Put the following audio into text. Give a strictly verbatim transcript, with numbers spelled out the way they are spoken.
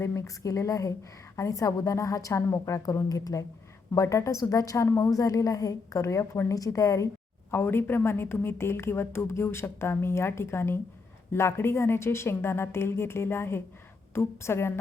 Mix केलेला आहे आणि साबुदाणा हा छान मोकळा करून घेतला आहे. बटाटासुद्धा छान मऊ झालेला आहे. करूया फोडणीची तयारी. आवडीप्रमाणे तुम्ही तेल किंवा तूप घेऊ शकता. मी या ठिकाणी लाकडी घाण्याचे शेंगदाणा तेल घेतलेलं आहे. तूप सगळ्यांना.